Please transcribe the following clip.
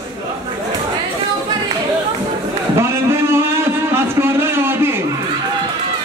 برنده ما است از کارهای آبی.